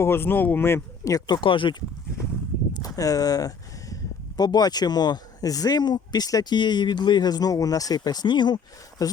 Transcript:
Знову ми, як то кажуть, побачимо зиму після тієї відлиги, знову насипе снігу.